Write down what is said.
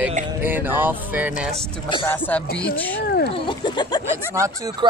In all fairness to Masasa Beach, it's not too crowded.